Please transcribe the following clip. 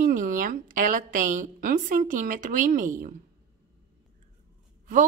Fininha, ela tem 1,5 cm. Vou